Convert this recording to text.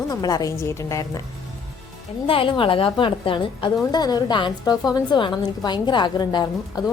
നമ്മൾ അറേഞ്ച് ചെയ്തിട്ടുണ്ടായിരുന്നത്. എന്തായാലും വളകാപ്പ് നടത്താണ്, അതുകൊണ്ട് തന്നെ ഒരു ഡാൻസ് പെർഫോമൻസ് വേണമെന്ന് എനിക്ക് ഭയങ്കര ആഗ്രഹം ഉണ്ടായിരുന്നു.